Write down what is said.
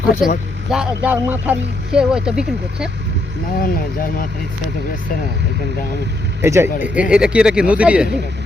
যার মাথার ইচ্ছে ওই তো বিক্রি করছে। না না, যার মাথার ইচ্ছা তো বেচছে না, এখানটা আমি। এই যে এটা কি নদীর ইয়ে?